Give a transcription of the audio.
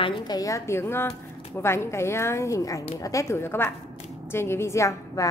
Những cái tiếng, một vài những cái hình ảnh mình đã test thử cho các bạn trên cái video. Và.